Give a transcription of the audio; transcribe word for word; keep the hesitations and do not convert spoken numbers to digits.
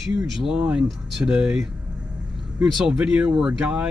Huge line today. We saw a video where a guy